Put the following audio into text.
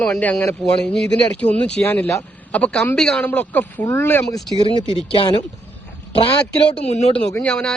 വണ്ടി അങ്ങനെ പോവാണ്. ഇനി ഇതിന്റെ ഇടയ്ക്ക് ഒന്നും ചെയ്യാനില്ല. അപ്പൊ കമ്പി കാണുമ്പോഴൊക്കെ ഫുള്ള് നമുക്ക് സ്റ്റിയറിങ് തിരിക്കാനും ട്രാക്കിലോട്ട് മുന്നോട്ട് നോക്കും. ഇനി അവൻ.